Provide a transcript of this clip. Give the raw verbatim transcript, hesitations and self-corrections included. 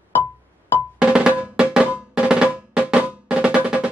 (no speech)